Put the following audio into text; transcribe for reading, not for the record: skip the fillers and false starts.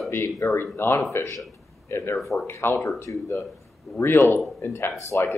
Being very non-efficient and therefore counter to the real intents, like